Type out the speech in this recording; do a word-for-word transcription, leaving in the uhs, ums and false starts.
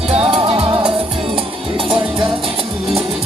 Got to, if I got to.